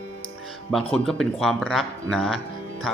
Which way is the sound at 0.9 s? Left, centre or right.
Centre.